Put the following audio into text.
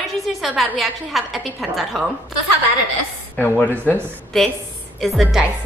Allergies are so bad, we actually have EpiPens at home. That's how bad it is. And what is this? This is the Dyson.